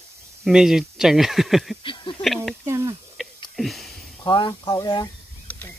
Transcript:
Mẹ chỉ chẳng. Khó, khó em.